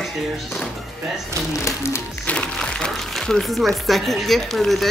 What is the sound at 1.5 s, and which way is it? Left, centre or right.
Music, left.